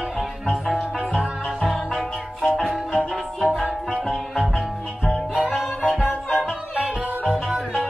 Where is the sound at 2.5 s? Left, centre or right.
Centre.